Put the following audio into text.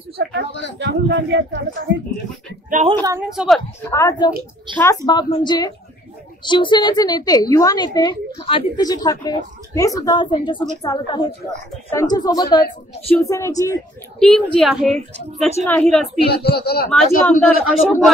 शकतात, राहुल गांधी आज चालत आहेत. राहुल गांधींसोबत आज खास बाब म्हणजे शिवसेनेचे नेते, युवा नेते आदित्यजी ठाकरे हे सुद्धा त्यांच्यासोबत चालत आहेत. त्यांच्यासोबतच शिवसेनेची टीम जी आहे, सचिन अहिर असतील, माजी आमदार अशोक.